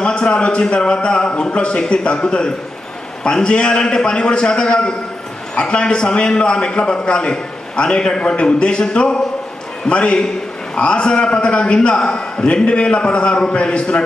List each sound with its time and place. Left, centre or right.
0.0 s a man's voice: centre